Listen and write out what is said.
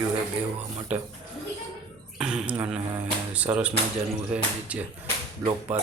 છે બેહવા માટે અને સરસ મજાનું છે નીચે બ્લોક.